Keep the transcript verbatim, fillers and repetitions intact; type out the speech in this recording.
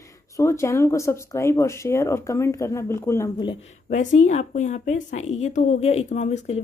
सो channel को subscribe और share और कमेंट करना बिल्कुल ना भूलें। वैसे ही आपको यहाँ पे ये तो हो गया इकोनॉमिक्स के लिए।